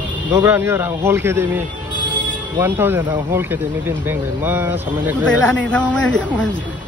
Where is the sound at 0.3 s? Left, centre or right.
Centre.